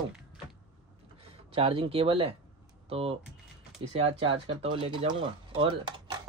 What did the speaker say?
Charging cable है, तो इसे आज चार्ज करता हुआ लेके जाऊंगा। और।